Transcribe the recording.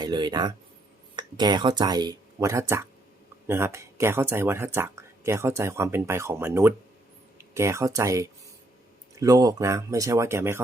เลยนะ แกเข้าใจวัฏจักรนะครับ แกเข้าใจวัฏจักร แกเข้าใจความเป็นไปของมนุษย์ แกเข้าใจ โลกนะ ไม่ใช่ว่าแกไม่เข้า